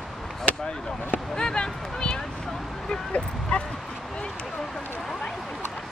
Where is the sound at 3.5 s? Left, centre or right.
Left.